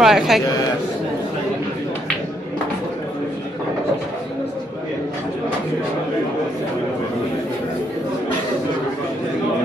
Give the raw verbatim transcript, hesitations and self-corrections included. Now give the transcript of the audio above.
Right, okay.